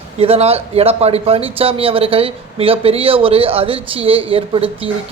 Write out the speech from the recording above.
இதனால் எடப்பாடி பழனிசாமி அவர்கள் மிகப்பெரிய ஒரு அதிர்ச்சியை ஏற்படுத்தி.